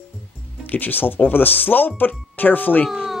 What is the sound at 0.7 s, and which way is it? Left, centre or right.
Speech, left.